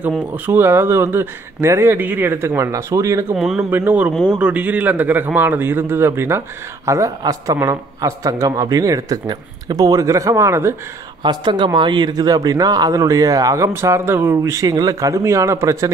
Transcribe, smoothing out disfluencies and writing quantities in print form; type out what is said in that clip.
அதாவது வந்து நிறைய டிகிரி எடுத்துக்க வேண்டாம். சூரியனுக்கு முன்னும் பின்னும் ஒரு 3 டிகிரியில் அந்த கிரகமானது இருந்தது அப்படின்னா அதை அஸ்தமனம், அஸ்தங்கம் அப்படின்னு எடுத்துக்கங்க. இப்போ ஒரு கிரகமானது அஸ்தங்கம் ஆகி இருக்குது அப்படின்னா அதனுடைய அகம் சார்ந்த விஷயங்களில் கடுமையான பிரச்சனை.